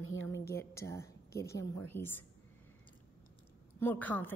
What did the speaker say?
Him and get him where he's more confident.